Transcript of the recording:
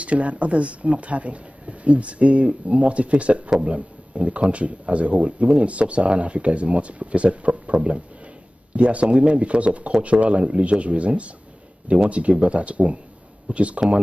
Fistula and others not having? It's a multifaceted problem in the country as a whole. Even in sub-Saharan Africa, it's a multifaceted problem. There are some women, because of cultural and religious reasons, they want to give birth at home, which is common.